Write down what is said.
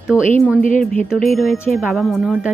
তো এই মন্দিরের ভেতরেই রয়েছে বাবা মনোহর।